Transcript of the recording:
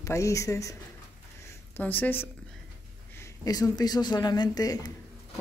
Países. Entonces, es un piso solamente.